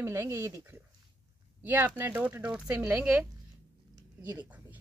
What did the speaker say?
मिलेंगे, ये देख लो, ये आपने डॉट डॉट से मिलेंगे। ये देखो भाई।